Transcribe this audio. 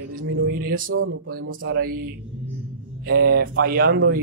Disminuir eso, no podemos estar ahí fallando.